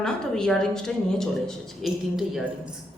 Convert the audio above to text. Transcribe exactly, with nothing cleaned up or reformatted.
না, তবে ইয়াররিংসটাই নিয়ে চলে এসেছি, এই তিনটে ইয়াররিংস।